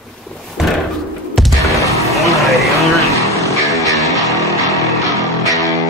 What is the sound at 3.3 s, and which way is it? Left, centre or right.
Music, right.